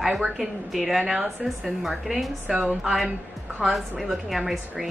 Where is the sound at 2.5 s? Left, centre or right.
Right.